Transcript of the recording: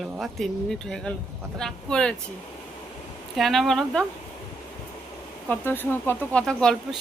বাবা, 3 মিনিট হয়ে গেল। কথা রাগ করেছি কেন বলো তো? কত কত কথা গল্প।